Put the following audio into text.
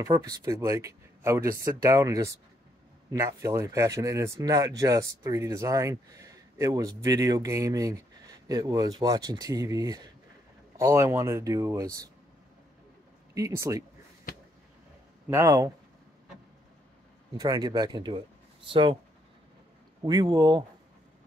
Purposefully, like, I would just sit down and just not feel any passion. And it's not just 3D design. It was video gaming. It was watching TV. All I wanted to do was eat and sleep. Now, I'm trying to get back into it. So we will